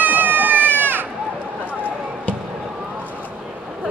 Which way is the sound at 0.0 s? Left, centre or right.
Right.